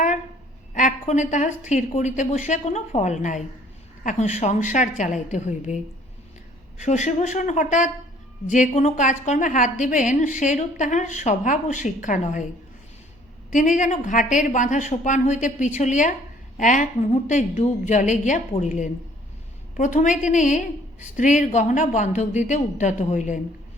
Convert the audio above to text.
এক্ষণে তাহা স্থির করিতে বসিয়া কোনো ফল নাই, এখন সংসার চালাইতে হইবে। শশিভূষণ হঠাৎ যে কোনো কাজকর্মে হাত দিবেন সেরূপ তাহার স্বভাব ও শিক্ষা নহে। তিনি যেন ঘাটের বাঁধা সোপান হইতে পিছলিয়া এক মুহূর্তে ডুব জলে গিয়া পড়িলেন। প্রথমেই তিনি স্ত্রীর গহনা বন্ধক দিতে উদ্যত হইলেন।